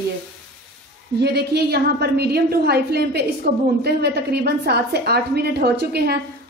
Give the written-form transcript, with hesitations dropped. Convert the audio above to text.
ये देखिए, यहाँ पर medium to high flame पे इसको भूनते हुए तकरीबन 7 से 8 मिनट हो चुके हैं।